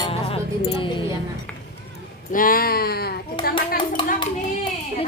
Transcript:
Nih. Nah, kita makan seblak nih.